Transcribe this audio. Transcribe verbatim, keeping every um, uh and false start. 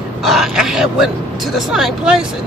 I, I had went to the same place.